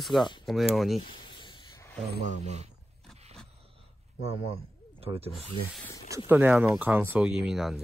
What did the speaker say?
ですが、このように、まあまあ、取れてますね。ちょっとね、乾燥気味なんで。